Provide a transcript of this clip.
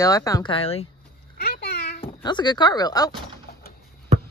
I found Kylie. That was a good cartwheel. Oh.